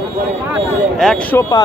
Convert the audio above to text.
105।